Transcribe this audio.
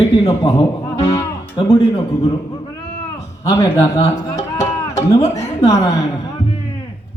પેટીનો પાહો, તબુડીનો ઘૂઘરો, સામે દાતા નમતે નારાયણ.